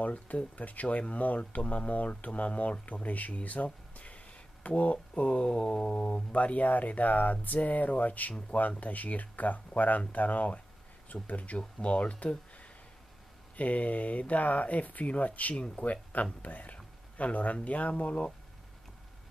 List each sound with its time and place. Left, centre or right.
0.0 s speech: left
3.4 s a sound: left
5.1 s speech: left
11.5 s speech: left